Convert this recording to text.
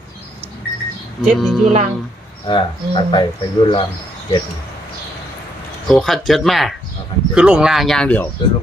7นี่อยู่ล่าง เออ ไปอยู่ล่าง 7 โอ้ คัน 7 มา คือลงล่างอย่างเดียว คือล